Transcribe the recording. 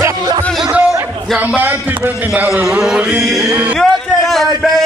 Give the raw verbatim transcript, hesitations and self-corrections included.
Ngamba nti bwe ndi nawe woli. You take my.